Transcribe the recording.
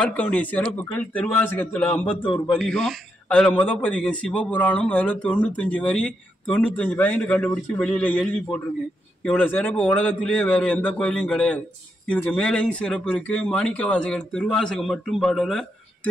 பார்க்க வேண்டிய சிறப்புகள் திருவாசகத்தில் 51 பதிகம். அதில் முதல் பதிகம் சிவபுராணம். அதில் 95 வரி 95 பாயிண்ட் கண்டுபிடிச்சி வெளியில் எழுதி போட்டிருக்கேன். இவ்வளோ சிறப்பு உலகத்திலேயே வேறு எந்த கோயிலையும் கிடையாது. இதுக்கு மேலேயும் சிறப்பு இருக்குது. மாணிக்க வாசகர் திருவாசகம் மட்டும் பாடலை.